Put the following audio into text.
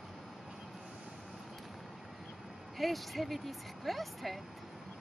Hey, hast du gesehen, wie die sich gelöst hat?